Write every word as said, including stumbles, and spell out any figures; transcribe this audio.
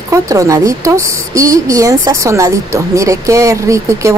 Tronaditos y bien sazonaditos. Mire qué rico y qué